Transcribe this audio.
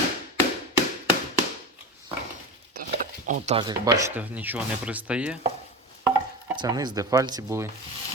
Так, отак, як бачите, нічого не пристає. Це низ, де фальці були.